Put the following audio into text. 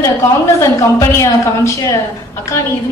இந்த காக்னிசன்ட் கம்பெனியை காமிச்சு, அக்கா நீ இது.